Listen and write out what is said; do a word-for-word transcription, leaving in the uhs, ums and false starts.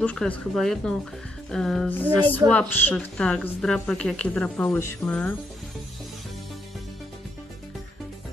Poduszka jest chyba jedną ze słabszych, tak, zdrapek, jakie drapałyśmy.